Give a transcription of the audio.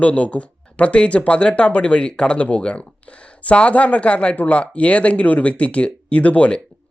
നോക്കൂ. പ്രത്യേകിച്ച് 18-ാം പടി വഴി കടന്നു പോവുകയാണ്. സാധാരണക്കാരനായിട്ടുള്ള ഏതെങ്കിലും ഒരു വ്യക്തിക്ക് ഇതുപോലെ